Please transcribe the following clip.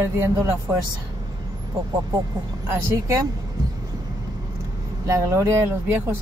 Perdiendo la fuerza poco a poco. Así que la gloria de los viejos.